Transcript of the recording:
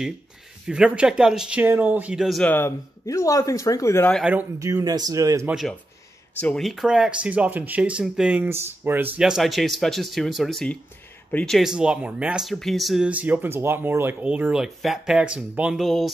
If you've never checked out his channel, he does a lot of things, frankly, that I don't do necessarily as much of. So when he cracks, he's often chasing things, whereas, yes, I chase fetches too, and so does he. But he chases a lot more masterpieces. He opens a lot more like older like fat packs and bundles.